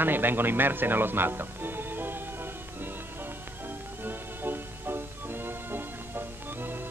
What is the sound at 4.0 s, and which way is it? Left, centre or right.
Music, right.